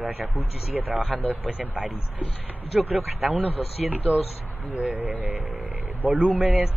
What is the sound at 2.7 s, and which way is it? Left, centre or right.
Speech, centre.